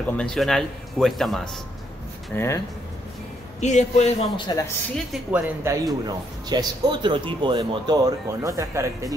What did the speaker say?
Convencional cuesta más, ¿eh? Y después vamos a la 741, ya es otro tipo de motor con otras características.